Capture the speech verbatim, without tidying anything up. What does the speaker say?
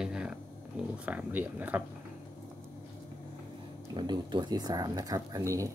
นะฮะหูสามเหลี่ยมนะครับ มาดูตัวที่สามนะครับ อันนี้